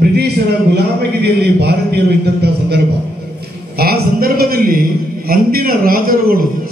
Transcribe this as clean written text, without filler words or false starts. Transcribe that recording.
ಬ್ರಿಟಿಷರ ಗುಲಾಮಗಿರಿಯಲ್ಲಿ ಭಾರತೀಯರು ಇದ್ದಂತಹ ಸಂದರ್ಭ. ಆ ಸಂದರ್ಭದಲ್ಲಿ ಅಂದಿನ ರಾಜರುಗಳು.